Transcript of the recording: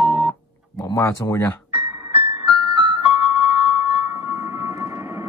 Bóng ma trong ngôi nhà.